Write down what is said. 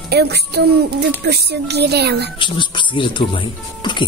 Eu costumo de perseguir ela. Costumas perseguir a tua mãe? Porquê?